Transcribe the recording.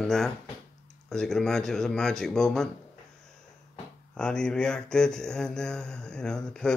There, as you can imagine, it was a magic moment, and he reacted in the perfect.